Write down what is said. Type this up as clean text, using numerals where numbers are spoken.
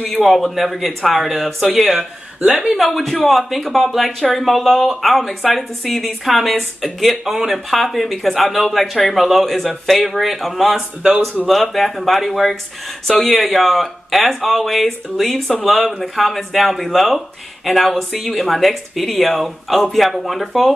You all will never get tired of. So yeah, let me know what you all think about Black Cherry Merlot. I'm excited to see these comments get on and popping because I know Black Cherry Merlot is a favorite amongst those who love Bath & Body Works. So yeah, y'all, as always, leave some love in the comments down below, and I will see you in my next video. I hope you have a wonderful